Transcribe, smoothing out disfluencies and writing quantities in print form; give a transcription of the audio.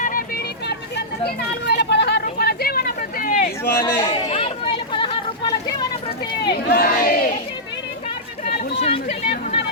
బీడీ కార్మికులందరికీ 4016 రూపాయల జీవన భృతి. 4016 రూపాయల జీవన భృతి. ప్రతి బీడీ కార్మికురాలకు ఆంక్షలు లేకుండానే.